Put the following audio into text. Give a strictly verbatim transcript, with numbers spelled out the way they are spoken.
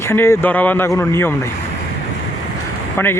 এখানে দরাবান্ধা কোনো নিয়ম নেই। অনেক।